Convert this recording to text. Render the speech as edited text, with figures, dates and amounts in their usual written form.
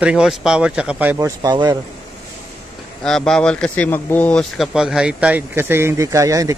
3 horsepower tsaka 5 horsepower. Bawal kasi magbuhos kapag high tide kasi hindi kaya.